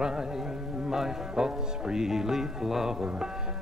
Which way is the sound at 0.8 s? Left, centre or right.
Centre.